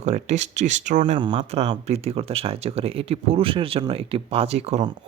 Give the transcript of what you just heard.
করে, টেস্টোস্টেরনের মাত্রা বৃদ্ধি করতে সাহায্য করে। এটি পুরুষের জন্য একটি বাজিকরণ।